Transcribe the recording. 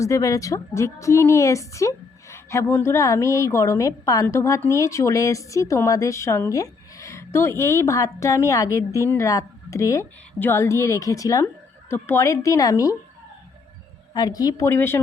বুঝতে পেরেছো যে কী নিয়ে এসছি? হ্যাঁ বন্ধুরা, আমি এই গরমে পান্তা ভাত নিয়ে চলে এসেছি তোমাদের সঙ্গে। তো এই ভাতটা আমি আগের দিন রাত্রে জল দিয়ে রেখেছিলাম, তো পরের দিন আমি আর কি পরিবেশন।